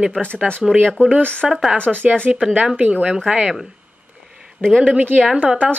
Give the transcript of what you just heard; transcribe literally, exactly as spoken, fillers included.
Universitas Muria Kudus, serta Asosiasi Pendamping U M K M. Dengan demikian, total